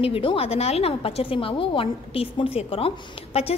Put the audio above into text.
விடும். அதனால் நம்ம பச்சரிசி மாவு 1 டீஸ்பூன் சேர்க்குறோம். பச்சரிசி.